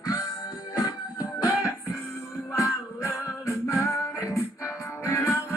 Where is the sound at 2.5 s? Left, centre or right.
Left.